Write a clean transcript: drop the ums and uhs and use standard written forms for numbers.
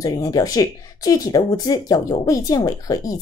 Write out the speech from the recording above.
作人员表示，具体的物资要由卫健委和疫。